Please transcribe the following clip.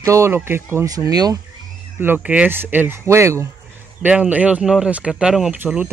Todo lo que consumió lo que es el fuego. Vean, ellos no rescataron absolutamente.